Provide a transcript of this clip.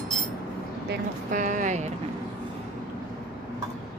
แป้งลงไปนะคะ